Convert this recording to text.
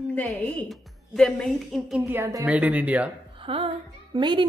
नहीं, they're made in India. Made in India. हाँ, made in.